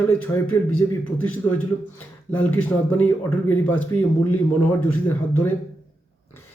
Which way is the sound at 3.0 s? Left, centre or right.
Centre.